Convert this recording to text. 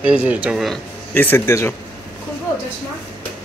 এই যে এটা, এই সেট দিয়ে যাও। খুলবো চশমা?